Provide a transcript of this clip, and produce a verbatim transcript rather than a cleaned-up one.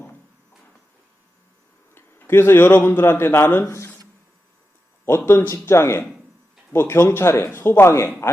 그래서 여러분들한테 나는 어떤 직장에, 뭐 경찰에, 소방에,